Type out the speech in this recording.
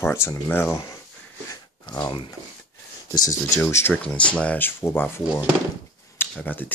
Parts in the mail. This is the Joe Strickland Slash 4x4. I got the